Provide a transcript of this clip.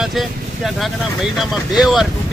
છે, ત્યાં ઢાંકણા મહિનામાં 2 વાર તૂટે.